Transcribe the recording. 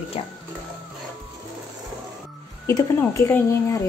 ഇതിപ്പോൾ നോക്കിക്കഴിഞ്ഞ് കഴിഞ്ഞാൽ അറിയാം.